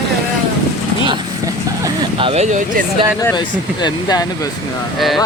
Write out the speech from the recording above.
അവ ചോദിച്ച എന്താണ് പ്രശ്നം, എന്താണ് പ്രശ്നം?